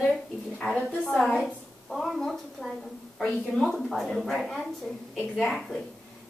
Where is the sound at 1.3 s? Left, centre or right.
Centre.